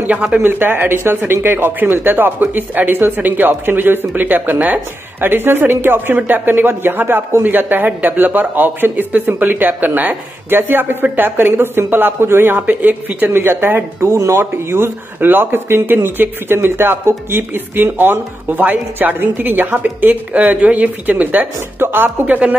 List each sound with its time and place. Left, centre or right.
0.4 s speech: right
5.2 s speech: right
14.0 s speech: right
14.4 s speech: right
21.8 s speech: right
22.2 s speech: right